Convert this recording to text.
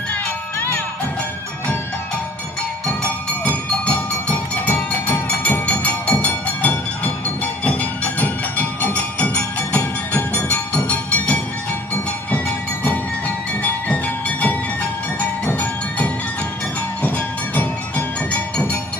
(no speech)